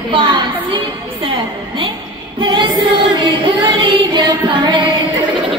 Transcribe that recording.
5, 6, 7, 8. 벨소리 울리며 parade.